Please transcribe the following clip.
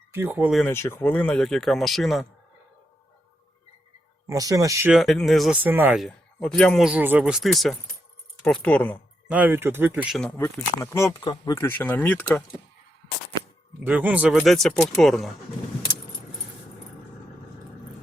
Півхвилини чи хвилина, як яка машина. Машина ще не засинає. От я можу завестися повторно. Навіть от виключена кнопка, виключена мітка. Двигун заведеться повторно.